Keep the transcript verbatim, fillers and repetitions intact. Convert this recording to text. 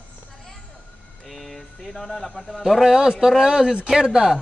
Eh, sí, no, no, la parte más Torre dos, torre dos, izquierda.